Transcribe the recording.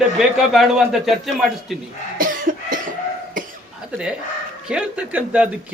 ಬೇಕಾ ಬೇಡವಾ ಅಂತ ಚರ್ಚೆ ಮಾಡಿಸ್ತೀನಿ. ಆದರೆ ಕೇಳ್ತಕ್ಕಂಥದ್ದು.